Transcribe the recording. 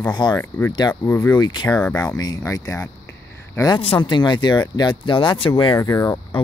A heart that will really care about me like that. Now that's something right there. Now that's a rare girl, a